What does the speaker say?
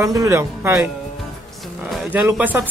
Salam dulu dong. Hai. Jangan lupa subscribe.